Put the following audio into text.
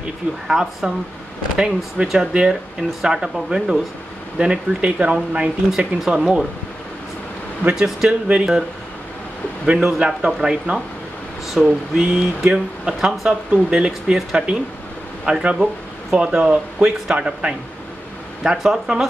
If you have some things which are there in the startup of Windows, then it will take around 19 seconds or more, which is still very Windows laptop right now. So we give a thumbs up to Dell XPS 13 Ultrabook for the quick startup time. That's all from us.